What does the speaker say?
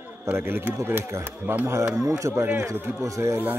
Para que el equipo crezca. Vamos a dar mucho para que nuestro equipo sea adelante.